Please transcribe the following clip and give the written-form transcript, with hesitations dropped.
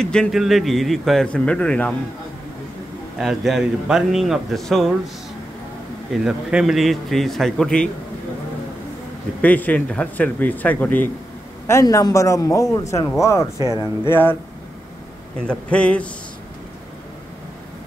Gentle lady requires Medorrhinum as there is burning of the souls in the family history, psychotic. The patient herself is psychotic, and number of moles and warts here and there in the face.